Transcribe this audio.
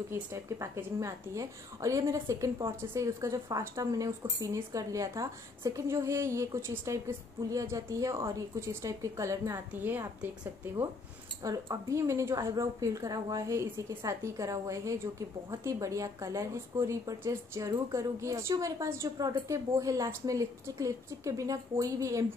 कि इस टाइप के पैकेजिंग में आती है। और ये मेरा सेकंड परचेस है, उसका जो फर्स्ट था मैंने उसको फिनिश कर लिया था। सेकंड जो है ये कुछ इस टाइप की स्पूली आ जाती है और ये कुछ इस टाइप के कलर में आती है, आप देख सकते हो। और अभी मैंने जो आईब्राउ फिल करा हुआ है इसी के साथ ही करा हुआ है, जो कि बहुत ही बढ़िया कलर है, इसको रीपर्चेस जरूर करूंगी। जो मेरे पास जो प्रोडक्ट है वो है लास्ट में लिपस्टिक। लिपस्टिक के बिना कोई भी।